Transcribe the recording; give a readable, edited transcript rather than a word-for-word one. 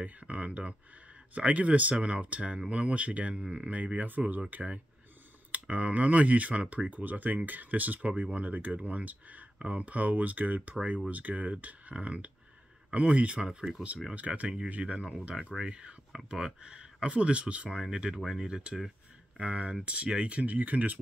And so I give it a 7 out of 10. When I watch it again, maybe I thought it was okay. I'm not a huge fan of prequels. I think this is probably one of the good ones. Pearl was good, Prey was good, and I'm not a huge fan of prequels, to be honest. I think usually they're not all that great, but I thought this was fine. It did what it needed to, and yeah, you can just